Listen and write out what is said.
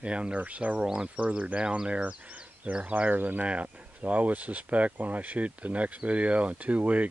And there are several on further down there that are higher than that. So I would suspect when I shoot the next video in 2 weeks,